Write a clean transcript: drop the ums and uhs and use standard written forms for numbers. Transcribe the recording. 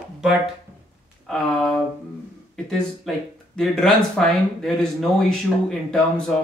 But it is like, it runs fine. There is no issue in terms of